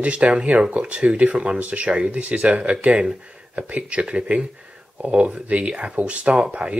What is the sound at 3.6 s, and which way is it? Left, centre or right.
Speech, right.